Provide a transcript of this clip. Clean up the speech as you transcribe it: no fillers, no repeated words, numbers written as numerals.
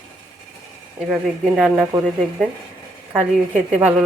এভাবে একদিন রান্না করে দেখবেন, খালি খেতে ভালো।